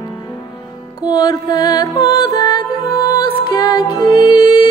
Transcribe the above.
Cordero de Dios que